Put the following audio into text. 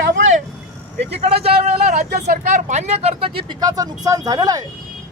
त्यामुळे एकीकडे ज्या वेळेला राज्य सरकार मान्य करतं की पिकाचं नुकसान झालेलं आहे.